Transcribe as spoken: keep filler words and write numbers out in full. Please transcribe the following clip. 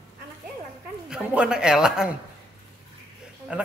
Anak elang kan. Kamu anak elang. Anak.